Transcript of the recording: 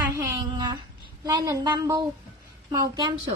Hàng linen bamboo màu cam sữa.